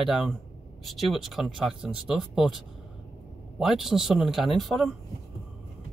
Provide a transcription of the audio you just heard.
Down Stewart's contract and stuff, but why doesn't Sunderland get in for him?